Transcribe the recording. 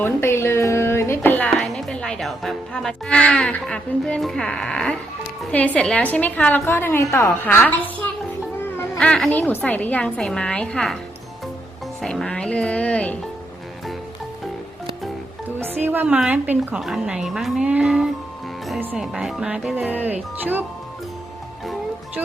นไปเลยไม่เป็นไรไม่เป็นไรเดี๋ยวแบบพามา เพื่อนๆค่ะ เทเสร็จแล้วใช่ไหมคะ แล้วก็ยังไงต่อคะ ไปแช่ที่มัน อ่ะอันนี้หนูใส่หรือยังใส่ไม้ค่ะ ใส่ไม้เลย ดูซิว่าไม้เป็นของอันไหนบ้างนะ เออใส่ใบไม้ไปเลย ชุบ